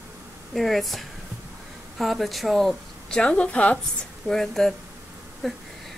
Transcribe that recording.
There is Paw Patrol Jungle Pups, where the